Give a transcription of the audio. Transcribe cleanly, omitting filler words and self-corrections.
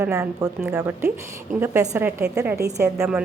నానిపోతుంది కాబట్టి ఇంకా పెసరట్టు అయితే రెడీ చేద్దాం.